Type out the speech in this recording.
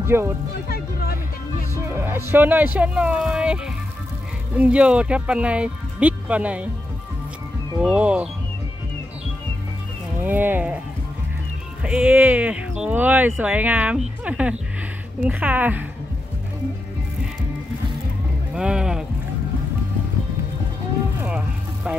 โยด โชว์หน่อยโชว์หน่อย ลุงโยดครับปลาในบิ๊กปลาใน โอ้ นี่ เอ้โอ้ยสวยงาม คุณค่ะ มาก ไป